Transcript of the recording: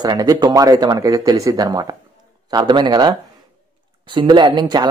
అనేది టుమారో అయితే మనకైతే తెలిసిద్ది అనమాట. సో అర్థమైంది కదా. సో ఇందులో ఎర్నింగ్ చాలా.